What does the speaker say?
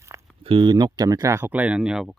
คือนกจะไม่กล้าเข้าใกล้นั้นเนี่ยครับ